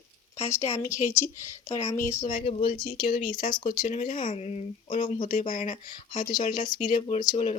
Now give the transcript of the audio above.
ফার্স্টে আমি খেয়েছি, তারপর আমি এসে সবাইকে বলছি, কেউ তো বিশ্বাস করছে না, বলছে হ্যাঁ ওরকম হতেই পারে না, হয়তো জলটা স্পিডে পড়ছে বলে।